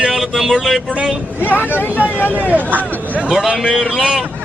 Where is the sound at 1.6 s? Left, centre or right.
Left.